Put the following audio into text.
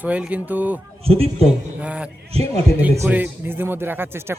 সোহেল কিন্তু সুদীপ্ত সে মাঠে নেমেছে। করে নিজেদের মধ্যে রাখার চেষ্টা।